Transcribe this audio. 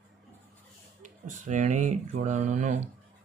શ્રેણી જોડાણોનો.